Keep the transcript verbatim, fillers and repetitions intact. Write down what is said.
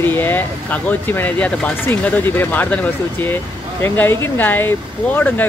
ಕಗೋಚಿ ಮೆಣದಿ आता ಬಸ್ ಹಿಂಗದೋಜಿ ಬೇರೆ ಮಾಡ್ತಾನೆ ಬಸ್ వచ్చి ಹೆಂಗ ಐಕಿನ್ ಗಾಯ್ ಪೋಡುಂಗಾಯ್.